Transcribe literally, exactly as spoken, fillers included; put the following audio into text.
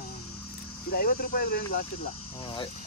ಇದು ಐವತ್ತು ರೂಪಾಯಿ ಏನು ಲಾಸ್ಟ್ ಇಲ್ಲ.